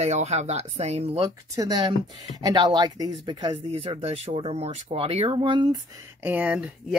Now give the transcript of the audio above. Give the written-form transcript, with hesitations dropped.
They all have that same look to them. And I like these because these are the shorter, more squattier ones. And